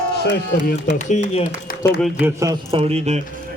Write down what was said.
6 orientacyjnie to będzie czas Pauliny.